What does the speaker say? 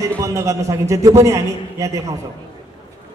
बन्द गर्न सकिन्छ त्यो पनि हामी यहाँ देखाउँछौँ।